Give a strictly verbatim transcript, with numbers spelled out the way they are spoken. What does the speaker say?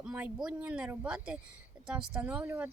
Майбутнє не рубати та встановлювати.